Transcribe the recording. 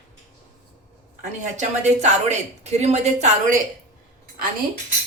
आणि ह्याच्यामध्ये चारोळे आहेत, खिरीमध्ये चारोळे आणि.